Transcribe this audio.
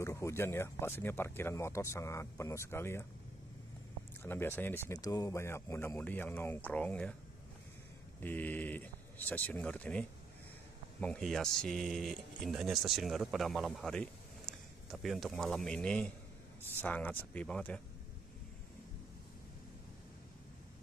Hujan ya, pastinya parkiran motor sangat penuh sekali ya. Karena biasanya di sini tuh banyak muda-mudi yang nongkrong ya di stasiun Garut ini, menghiasi indahnya stasiun Garut pada malam hari. Tapi untuk malam ini sangat sepi banget ya.